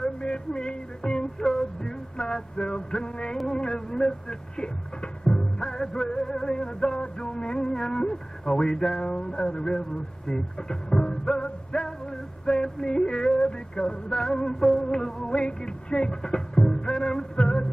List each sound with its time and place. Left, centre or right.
0.0 s music: centre
3.3 s speech: centre
6.5 s a sound: centre
9.1 s speech: centre
14.3 s music: centre